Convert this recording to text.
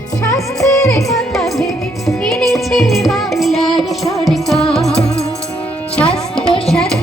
স্বাস্থ্যের কথা ভেবে এনেছে বাংলার সরকার স্বাস্থ্য সাথী।